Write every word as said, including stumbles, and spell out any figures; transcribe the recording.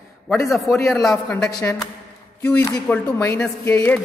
What is the Fourier law of conduction? Q is equal to minus K A.